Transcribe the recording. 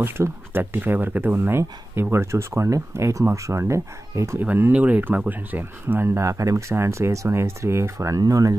35 వరకు అయితే ఉన్నాయి. ఇవి కూడా చూసుకోండి. 8 మార్క్స్ చూడండి, 8 ఇవన్నీ కూడా 8 mark questions. And academic standards AS1, AS3, AS4 అన్నీ ఉన్నాయి.